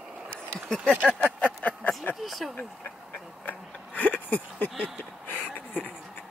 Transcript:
Did you just show his?